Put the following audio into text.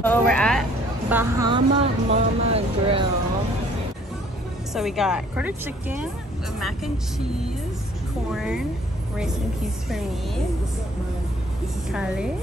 So we're at Bahama Mama Grill. So we got quarter chicken, mac and cheese, corn, rice and peas for me, Kali.